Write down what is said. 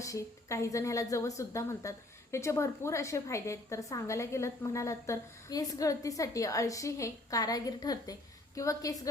काही जण ह्याला जवस सुद्धा म्हणतात. ह्याचे भरपूर असे फायदे आहेत. तर सांगायला गेलं म्हणालात तर केस गळतीसाठी अळशी हे कारागीर ठरते किंवा केस.